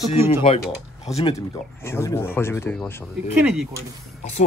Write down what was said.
チームファイバー初めて見た。初めて見ましたね。ケネディこれです。あ、そう。